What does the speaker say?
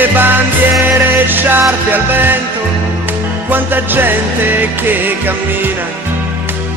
Bandiere, sciarpe al vento, quanta gente che cammina.